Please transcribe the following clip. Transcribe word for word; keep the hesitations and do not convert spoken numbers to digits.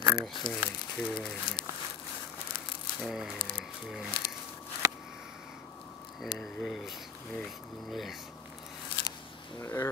Two, five, six. There it goes. There's the base.